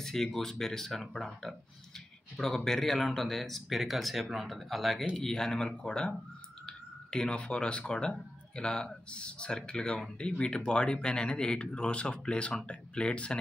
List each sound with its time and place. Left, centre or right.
0.0 s speech: centre